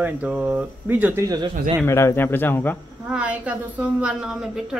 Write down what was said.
તો બીજો ત્રીજો ચોથો જ્યાં મેળ આવે ત્યાં આપણે જાઉં કા. હા, એકાદો સોમવારનો અમે પીઠળ.